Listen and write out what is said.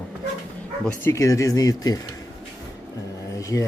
Бо стільки різних тих є.